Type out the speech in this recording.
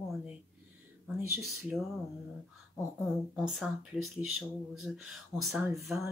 On est juste là, on sent plus les choses, on sent le vent.